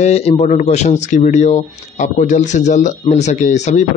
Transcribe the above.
Important questions की video आपको जल्द से जल्द मिल सके। सभी।